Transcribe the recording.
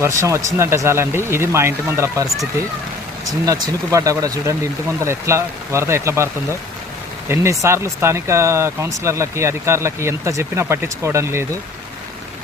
వర్షం వచ్చిందంటే చాలండి, ఇది మా ఇంటి ముందర పరిస్థితి. చిన్న చినుకుపడ్డా కూడా చూడండి ఇంటి ముందర ఎట్లా వరద ఎట్లా పారుతుందో. ఎన్నిసార్లు స్థానిక కౌన్సిలర్లకి అధికారులకి ఎంత చెప్పినా పట్టించుకోవడం లేదు.